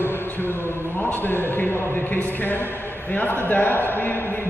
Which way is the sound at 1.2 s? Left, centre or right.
Left.